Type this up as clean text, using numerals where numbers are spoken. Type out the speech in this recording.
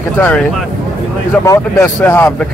Secretary is about the best they have.